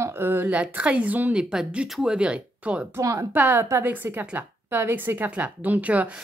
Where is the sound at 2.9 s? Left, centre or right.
Right.